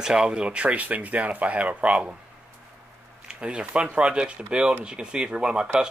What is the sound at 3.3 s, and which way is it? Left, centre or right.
Speech, centre.